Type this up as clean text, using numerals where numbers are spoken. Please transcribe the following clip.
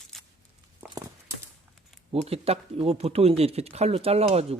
이렇게 딱, 이거 보통 이제 이렇게 칼로 잘라가지고.